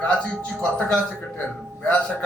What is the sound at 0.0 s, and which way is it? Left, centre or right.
A man's voice, centre.